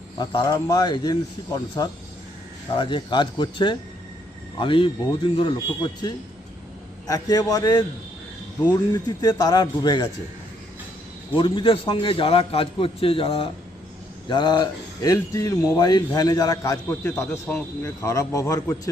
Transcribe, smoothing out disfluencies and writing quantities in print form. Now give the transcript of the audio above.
Tara Maa agency concern তারা যে কাজ করছে, আমি বহুদিন ধরে লক্ষ্য করছি, একেবারে দুর্নীতিতে তারা ডুবে গেছে। কর্মীদের সঙ্গে যারা কাজ করছে, যারা যারা এলটির মোবাইল ভ্যানে যারা কাজ করছে, তাদের সঙ্গে খারাপ ব্যবহার করছে।